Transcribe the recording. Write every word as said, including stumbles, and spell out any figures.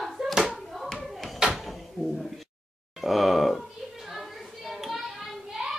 Holy uh.